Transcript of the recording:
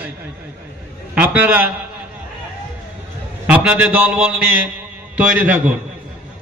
আপনারা আপনাদের দলবল নিয়ে তৈরি থাকুন।